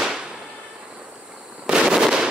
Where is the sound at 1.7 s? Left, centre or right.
Centre.